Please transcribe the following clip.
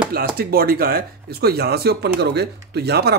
Plastic body का है, इसको यहाँ से ओपन करोगे तो यहाँ पर।